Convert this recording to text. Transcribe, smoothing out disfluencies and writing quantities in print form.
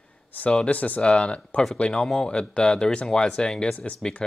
So this is perfectly normal. The reason why I'm saying this is because